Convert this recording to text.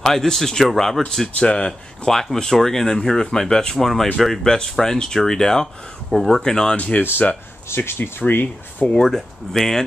Hi, this is Joe Roberts. It's Clackamas, Oregon. I'm here with one of my very best friends, Jerry Dow. We're working on his 63 Ford van.